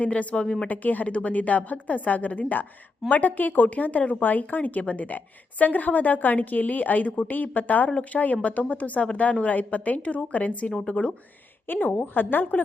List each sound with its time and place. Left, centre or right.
0.0 s a woman's voice: left
0.4 s speech: centre
0.7 s a woman's voice: left
11.7 s a woman's voice: left